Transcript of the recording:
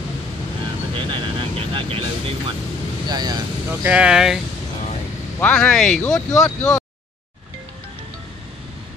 Tài xế này là đang chạy là ưu tiên của mình. Dạ dạ. Ok. Quá hay, good good good.